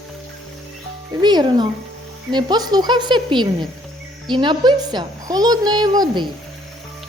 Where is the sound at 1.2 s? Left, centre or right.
Centre.